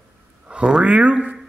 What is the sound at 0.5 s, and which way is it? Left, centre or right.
Speech, right.